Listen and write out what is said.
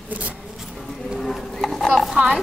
Go pawn.